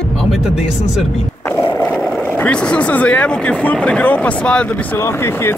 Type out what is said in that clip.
Malo me ta desen srbi. V bistvu sem se zajebal, ker je ful pregrob asfalt, da bi se lahko kaj.